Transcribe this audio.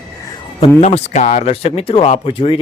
નમસ્કાર દર્શક મિત્રો, આપ જોઈ